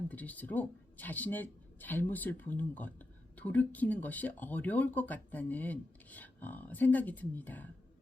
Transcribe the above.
사람들일수록 자신의 잘못을 보는 것, 돌이키는 것이 어려울 것 같다는 생각이 듭니다.